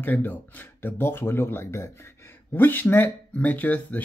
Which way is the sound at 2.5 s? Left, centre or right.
Left.